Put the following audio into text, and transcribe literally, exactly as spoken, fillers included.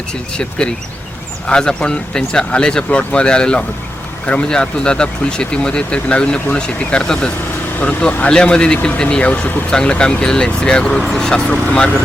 शेतकरी आज आपण त्यांच्या आल्याच्या प्लॉटमध्ये आलेलो आहोत. खरं म्हणजे अतुलदादा फुल शेतीमध्ये तर एक नाविन्यपूर्ण शेती करतातच, परंतु आल्यामध्ये देखील त्यांनी यावर्षी खूप चांगलं काम केलेलं आहे. श्री अग्रोचं शास्त्रोक्त मार्गदर्शन.